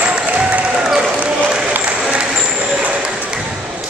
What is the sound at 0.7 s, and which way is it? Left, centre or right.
Basketball bounce, centre.